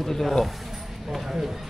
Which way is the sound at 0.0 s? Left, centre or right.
Centre.